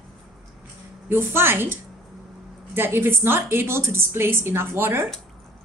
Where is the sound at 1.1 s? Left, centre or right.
Right.